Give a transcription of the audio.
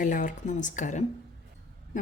എല്ലാവർക്കും നമസ്കാരം.